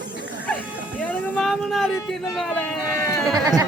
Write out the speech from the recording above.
எனக்கு மாமனார் தின்ன மேல.